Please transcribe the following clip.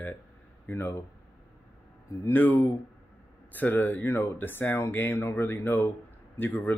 That, you know, new to the, you know, the sound game, don't really know you could really.